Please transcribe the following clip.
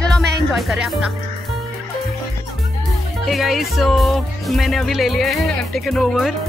चलो मैं एंजॉय कर रहे हैं अपना। Hey guys, so मैंने अभी ले लिया है, I have taken over.